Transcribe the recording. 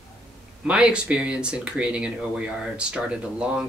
My experience in creating an OER started a long